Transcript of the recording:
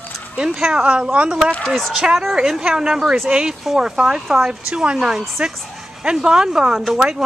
Impound, on the left is Chatter. Impound number is A4552196. And Bon Bon, the white one.